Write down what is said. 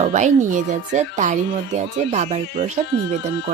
সবাই নিয়ে যাচ্ছে, তারই মধ্যে আছে বাবার প্রসাদ নিবেদন করা।